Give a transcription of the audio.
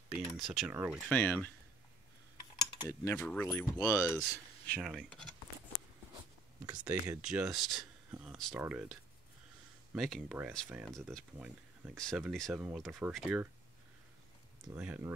Being such an early fan, it never really was shiny because they had just started making brass fans at this point. I think 77 was their first year, so they hadn't.